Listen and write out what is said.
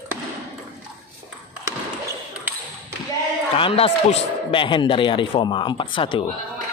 Kandas push backhand dari Arifoma 4-1.